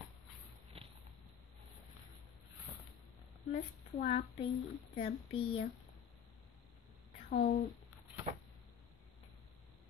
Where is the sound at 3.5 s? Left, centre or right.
Left.